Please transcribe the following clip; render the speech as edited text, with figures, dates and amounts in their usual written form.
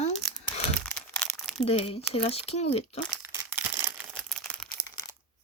네, 제가 시킨 거겠죠?